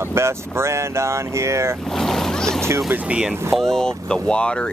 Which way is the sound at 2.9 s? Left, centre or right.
Right.